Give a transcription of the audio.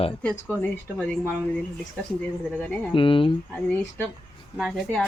తెచ్చుకొని ఇష్టం అది. మనం దీంట్లో డిస్కషన్ చేయకూడదు కానీ అది నీ ఇష్టం. నాకైతే.